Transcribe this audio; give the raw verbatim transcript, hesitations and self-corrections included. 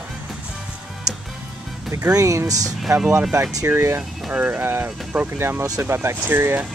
The greens have a lot of bacteria, or uh, broken down mostly by bacteria.